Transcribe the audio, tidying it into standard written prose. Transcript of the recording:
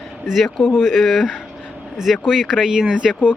З якої країни, з якого